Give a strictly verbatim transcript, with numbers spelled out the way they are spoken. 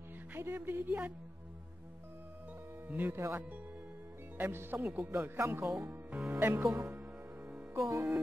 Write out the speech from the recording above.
Hãy đưa em đi với anh. Nếu theo anh, em sẽ sống một cuộc đời kham khổ. Em có... Có...